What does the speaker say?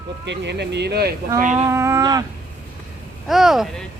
รถเก๋งเห็นอันนี้เลยบ่ไปนะ อ๋อ เออ